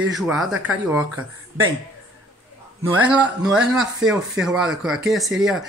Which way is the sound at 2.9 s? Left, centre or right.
Centre.